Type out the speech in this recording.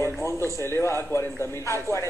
El monto se eleva a 40.000 pesos.